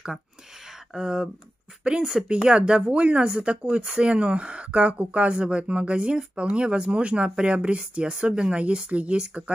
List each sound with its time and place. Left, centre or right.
0.9 s speech: centre